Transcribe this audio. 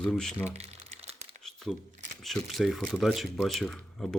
Зручно, щоб цей фотодатчик бачив або.